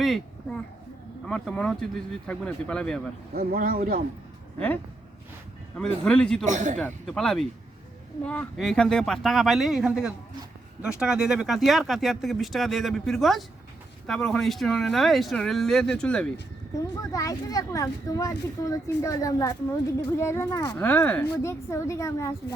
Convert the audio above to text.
না। আমার তো মনে হচ্ছে তুই যদি থাকবি না, তুই পালাবি আবার। হ্যাঁ, মনে হয় ওইরকম। হ্যাঁ, আমি তো ধরে লিছি তোর ওষুধটা, তুই তো পালাবি। না। এইখান থেকে 5 টাকা পাইলে এখান থেকে 10 টাকা দিয়ে যাবে কাতিয়ার, কাতিয়ার থেকে 20 টাকা দিয়ে যাবে পীরগঞ্জ, তারপর ওখানে স্টেশনে নামে স্টেশন রেল দিয়ে দিয়ে চলে যাবি। তুমি তো আইতে দেখলাম, তোমার দিক কোনো চিন্তা করলাম না, তোমার ওদিকে ঘুরে এলো না। হ্যাঁ। তুমি দেখছো ওদিকে আমরা আসলাম।